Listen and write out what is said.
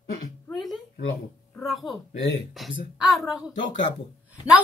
Really? Rulakho. Raho. Eh, kabisa. Ah, raho. Toka hapo. Na.